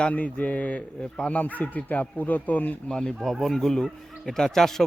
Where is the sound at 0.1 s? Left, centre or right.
Left.